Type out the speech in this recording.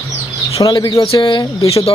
সোনালি বিক্রি হচ্ছে 210।